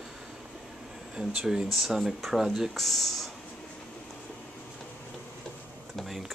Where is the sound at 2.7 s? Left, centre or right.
Centre.